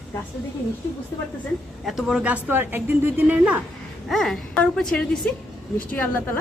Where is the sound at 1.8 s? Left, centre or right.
Centre.